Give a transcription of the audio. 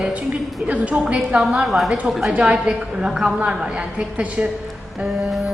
Çünkü biliyorsun çok reklamlar var ve çok acayip rakamlar var. Yani tek taşı.